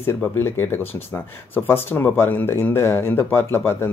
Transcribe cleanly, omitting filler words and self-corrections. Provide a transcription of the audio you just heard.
Year பப்ளிக்கில் கேட்ட questions தான். ஸோ ஃபஸ்ட்டு நம்ம பாருங்கள், இந்த பார்ட்டில் பார்த்த.